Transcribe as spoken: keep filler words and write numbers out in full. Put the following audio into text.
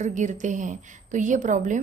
गिरते हैं, तो ये प्रॉब्लम।